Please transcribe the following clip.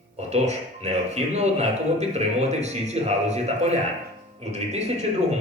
Отож, необхідно однаково підтримувати всі ці галузі та поля. У 2002